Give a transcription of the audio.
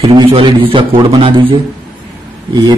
फिर बीच वाले डिजिट का कोड बना दीजिए। ये।